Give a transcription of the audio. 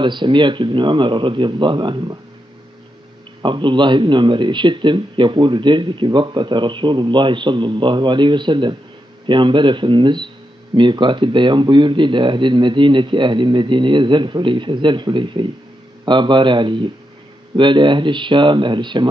Semi'tu İbn Ömer radıyallahu anhuma. Abdullah İbn Ömer'i işittim. Yekulu derdi ki vakkate Resulullah sallallahu aleyhi ve sellem. Peygamber Efendimiz mikatı beyan buyurdu. Le ehlil Medineti ehli Medine'ye zel huleyfe zel huleyfeyi. Abar Ali'yi. Ve le ehli Şam ehli Şam'a.